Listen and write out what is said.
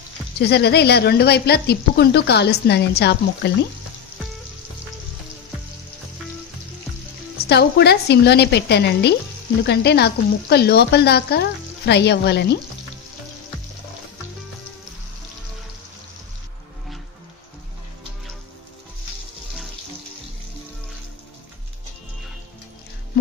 చూసారు కదా, ఇలా రెండు వైపులా తిప్పుకుంటూ కాలుస్తున్నాను నేను చేప ముక్కల్ని. స్టవ్ కూడా సిమ్లోనే పెట్టానండి, ఎందుకంటే నాకు ముక్క లోపల దాకా ఫ్రై అవ్వాలని.